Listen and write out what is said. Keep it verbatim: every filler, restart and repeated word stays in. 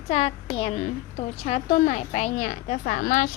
จากเปลี่ยนตูดชาร์จตัวใหม่ไปเนี่ย จะสามารถ